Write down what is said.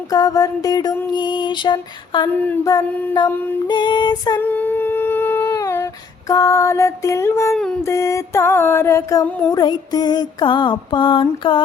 கவர்ந்திடும் ஈசன் அன்பன் நம் நேசன். காலத்தில் வந்து தாரகம் உரைத்து காப்பான்.